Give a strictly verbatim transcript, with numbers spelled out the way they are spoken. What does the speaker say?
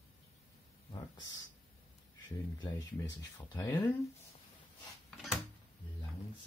Wachs schön gleichmäßig verteilen. Langsam.